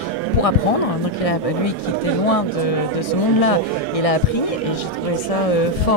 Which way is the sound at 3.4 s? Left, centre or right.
Left.